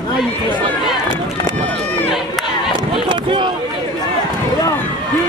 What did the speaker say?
Now you.